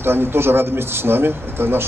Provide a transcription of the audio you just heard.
Они тоже рады вместе с нами. Это наша.